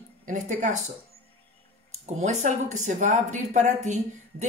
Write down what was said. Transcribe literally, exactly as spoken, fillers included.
En este caso, como es algo que se va a abrir para ti,